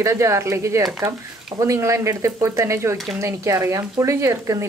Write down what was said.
ജാറിലേക്ക് ചേർക്കാം. അപ്പോൾ നിങ്ങൾ എന്റെ അടുത്ത് ഇപ്പോൾ തന്നെ ചോദിക്കുമെന്ന് എനിക്കറിയാം, പുളി ചേർക്കുന്നില്ല.